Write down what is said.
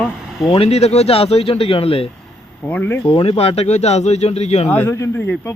ഫോണിന്റെ ഇതൊക്കെ വെച്ച് ആസ്വദിച്ചോണ്ടിരിക്കുകയാണല്ലേ? ഫോണിൽ പാട്ടൊക്കെ വെച്ച് ആസ്വദിച്ചോണ്ടിരിക്കുകയാണല്ലേ? ആസ്വദിച്ചോണ്ടിരിക്കുക. ഇപ്പൊ.